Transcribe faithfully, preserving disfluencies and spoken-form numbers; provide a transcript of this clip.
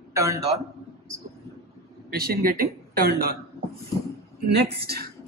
Turned on. Machine getting turned on. Next.